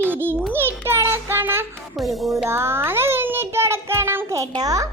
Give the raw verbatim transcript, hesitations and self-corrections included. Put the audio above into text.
പിരിഞ്ഞിട്ട് കൊടുക്കണം, ഒരു കൂരാന്ന് പിരിഞ്ഞിട്ട് കൊടുക്കണം കേട്ടോ.